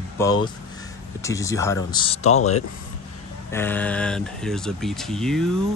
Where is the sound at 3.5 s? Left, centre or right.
Centre.